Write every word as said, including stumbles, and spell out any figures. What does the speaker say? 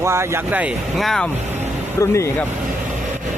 ว่าอยากได้งาม รุ่นนี้ครับ